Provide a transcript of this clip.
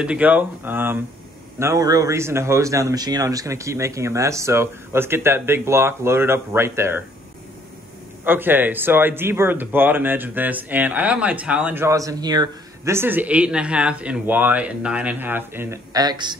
Good to go. No real reason to hose down the machine. I'm just gonna keep making a mess. So let's get that big block loaded up right there. Okay, so I deburred the bottom edge of this and I have my Talon jaws in here. This is 8.5 in Y and 9.5 in X.